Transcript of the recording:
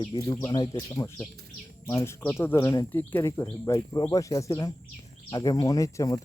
Video বানাইতে সমস্যা, মানুষ কত ধরনের টিটকারি করে। ভাই প্রবাসী আছিলাম আগে, মন ইচ্ছা মতো।